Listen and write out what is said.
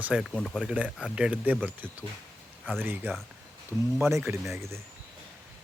ಇಟ್ಕೊಂಡು ಹೊರಗಡೆ ಅಡ್ಡಾಡಿದ್ದೇ ಬರ್ತಿತ್ತು. ಆದರೆ ಈಗ ತುಂಬಾ ಕಡಿಮೆ ಆಗಿದೆ.